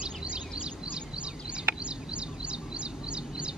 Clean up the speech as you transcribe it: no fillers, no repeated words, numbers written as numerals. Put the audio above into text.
(no speech)